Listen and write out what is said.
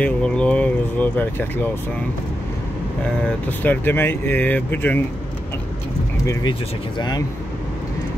Uğurlu, uğurlu, bərəkətli olsun. Dostlar, demək, bu gün bir video çəkəcəm.